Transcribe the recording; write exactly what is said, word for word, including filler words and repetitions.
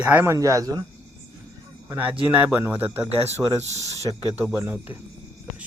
हाय म्हणजे अजून पण आजी नाही बनवत आता, गॅसवरच शक्यतो बनवते.